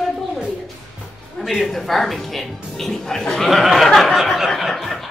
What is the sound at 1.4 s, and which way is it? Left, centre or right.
Speech, centre.